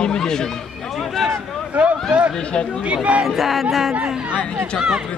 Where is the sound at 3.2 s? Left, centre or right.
Centre.